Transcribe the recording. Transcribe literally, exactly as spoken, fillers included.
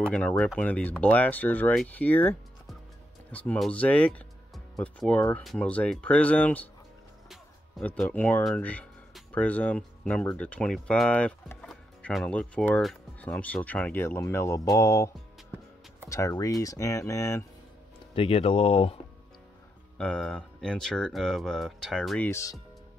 We're gonna rip one of these blasters right here. It's mosaic with four mosaic prisms with the orange prism numbered to twenty-five. Trying to look for it. So I'm still trying to get LaMelo Ball, Tyrese, Ant-Man. Did get a little uh, insert of uh, Tyrese.